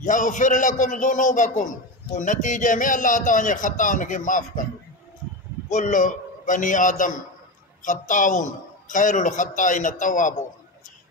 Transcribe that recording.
يغفر لڪم ذنوبڪم، پوء نتيجي ۾ الله توهان جي خطائن کي معاف ڪندو. ڪل بني آدم خطاؤن خير الخطائين التوابون.